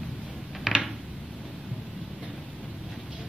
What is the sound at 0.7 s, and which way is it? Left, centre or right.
Mechanisms, centre.